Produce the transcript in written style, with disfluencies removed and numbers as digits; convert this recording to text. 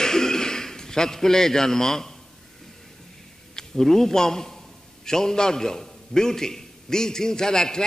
Satkule janma, Rupam, Saundarya, beauty. These things are attractive.